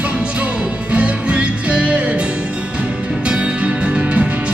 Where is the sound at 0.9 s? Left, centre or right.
Right.